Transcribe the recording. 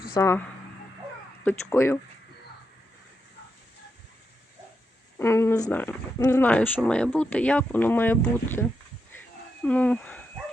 За дочкою. Не знаю. Не знаю, що має бути, як воно має бути. Ну,